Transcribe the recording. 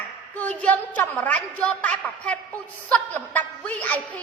គឺយើងចម្រាញ់យកតែប្រភេទពូជសុទ្ធលំដាប់ VIP។